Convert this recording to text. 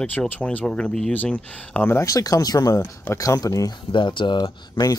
6L20 is what we're going to be using. It actually comes from a company that manufactures.